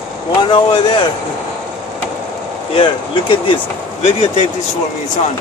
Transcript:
One over there. Here, look at this. Videotape this for me, it's on.